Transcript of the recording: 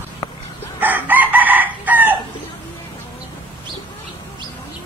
(no speech)